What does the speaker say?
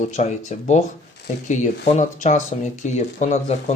Долучається Бог, який є понад часом, який є понад законом.